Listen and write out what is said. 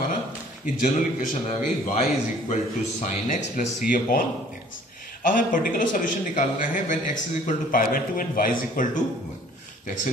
हमारा ये general equation आ गई y is equal to sin x plus c upon x। अब हमें पर्टिकुलर सॉल्यूशन निकालना है when x is equal to pi by 2 and y is equal to 1। तो x।